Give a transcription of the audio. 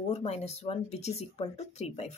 4 minus 1, which is equal to 3 by 4.